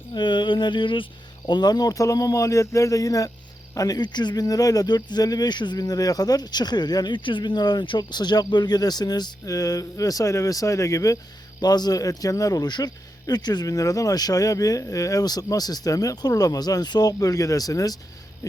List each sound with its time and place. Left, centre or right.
0.1 s a sound: left
1.5 s speech: left
9.5 s speech: left
11.6 s speech: left
12.6 s speech: left